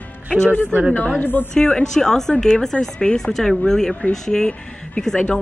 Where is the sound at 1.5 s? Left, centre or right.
Centre.